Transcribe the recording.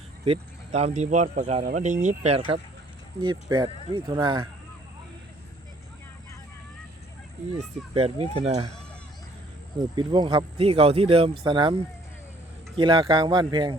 ปิดตามที่บอสประกาศวันที่ 28 ครับ 28 มิถุนา 28 มิถุนา มื้อปิดวงครับ ที่เก่าที่เดิมสนามกีฬากลางบ้านแพง